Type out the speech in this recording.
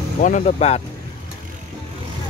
100 baht.